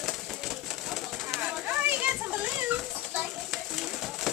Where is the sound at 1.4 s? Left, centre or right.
Right.